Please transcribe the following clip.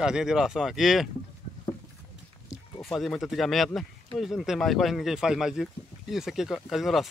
Casinha de oração aqui. Vou fazer muito antigamente, né? Hoje não tem mais, quase ninguém faz mais isso aqui, casinha de oração.